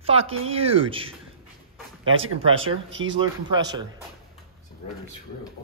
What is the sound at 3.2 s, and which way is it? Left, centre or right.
Speech, centre.